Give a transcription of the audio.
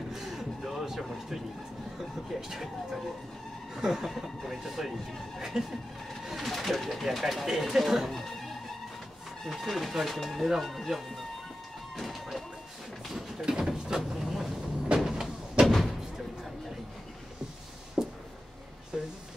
どうしよう、もう一人で行く。部屋一人で借りよう。ごめん、ちょっとトイレ行ってくる。一人で部屋借りて。でも一人で借りても値段同じやもんな。一人一人ほんまや。一人借りたらいい。一人ずつ。